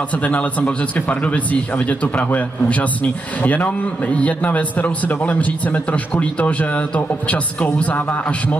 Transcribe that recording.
21 let jsem byl vždycky v Pardubicích a vidět tu Prahu je úžasný. Jenom jedna věc, kterou si dovolím říct, je mi trošku líto, že to občas sklouzává až moc.